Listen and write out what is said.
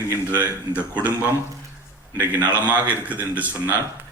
என்கின்ற இந்த குடும்பம் இன்றைக்கு நலமாக இருக்குது என்று சொன்னால்.